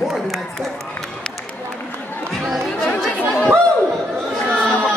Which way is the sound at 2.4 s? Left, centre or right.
Centre.